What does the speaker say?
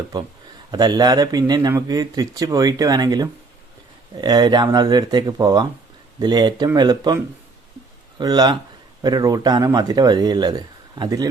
എളുപ്പം. അതല്ലാതെ പിന്നെ നമുക്ക് തിരിച്ച് പോയിട്ട് വേണമെങ്കിലും രാമനാഥപുരത്തേക്ക് പോവാം. ഇതിൽ ഏറ്റവും എളുപ്പം ഉള്ള ഒരു റൂട്ടാണ് മധുര വഴിയുള്ളത്. അതിൽ.